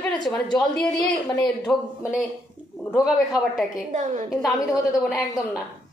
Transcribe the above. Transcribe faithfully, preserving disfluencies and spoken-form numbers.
পেরেছো? মানে জল দিয়ে দিয়ে মানে ঢোক, মানে ঢোকাবে খাবারটাকে, কিন্তু আমি তো হতে দেবো না, একদম না।